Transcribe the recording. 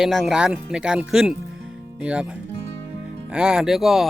นั่งร้านในการขึ้น นี่ครับ เดี๋ยวก็